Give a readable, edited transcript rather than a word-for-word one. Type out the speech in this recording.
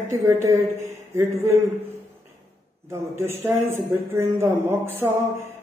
Activated, it will the distance between the moxa